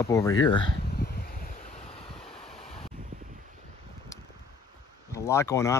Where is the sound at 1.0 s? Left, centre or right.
Left.